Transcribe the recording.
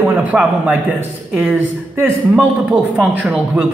In a problem like this is there's multiple functional groups.